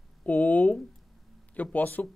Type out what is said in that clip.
Ou eu posso